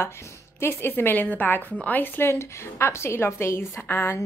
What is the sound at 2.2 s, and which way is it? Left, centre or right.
A woman's voice, left.